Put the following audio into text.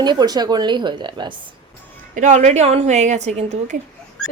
নিয়ে পরিষ্কার করলেই হয়ে যায়, ব্যাস। এটা অলরেডি অন হয়ে গেছে কিন্তু, ওকে।